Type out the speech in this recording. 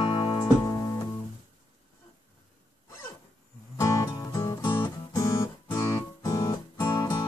(no speech)